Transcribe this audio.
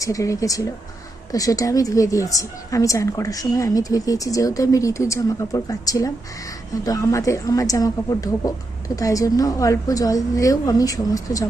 ছেড়ে রেখেছিল, তো সেটা আমি ধুয়ে দিয়েছি। আমি চান করার সময় আমি ধুয়ে দিয়েছি, যেহেতু আমি ঋতুর জামা কাপড় কাচ্ছিলাম, তো আমার জামা কাপড় ধোবো, তো তাই জন্য অল্প জল দিলেও আমি সমস্ত জামা।